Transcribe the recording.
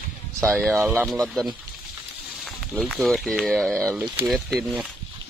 Xài lam latin, lưỡi cưa thì lưỡi cưa Estin nha.